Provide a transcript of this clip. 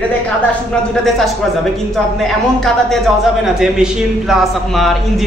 এটাতে কাদা শুকনা দুটাতে চাষ করা যাবে, কিন্তু আপনি এমন কাদাতে যাওয়া যাবে না যে মেশিন প্লাস আপনার ইঞ্জিন।